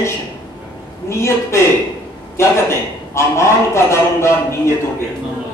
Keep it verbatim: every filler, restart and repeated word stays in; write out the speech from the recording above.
नीयत पे। क्या कहते हैं? अमाल का दारोमदार नीयतों पे।